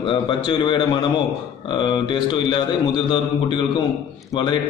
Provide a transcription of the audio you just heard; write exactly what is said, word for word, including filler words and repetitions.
പച്ച ഉലുവയുടെ മണമോ ടേസ്റ്റോ ഇല്ലാതെ മുതിർന്നവർക്കും കുട്ടികൾക്കും വളരെ.